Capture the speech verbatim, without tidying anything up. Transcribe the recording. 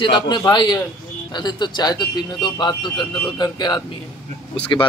अपने भाई है, पहले तो चाय तो पीने दो, बात तो करने दो, घर के आदमी है। उसके बाद।